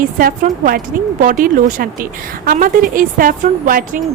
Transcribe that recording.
Saffron whitening body লোশনটি। আমাদের এই saffron whitening